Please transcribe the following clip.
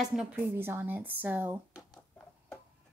Has no previews on it, so.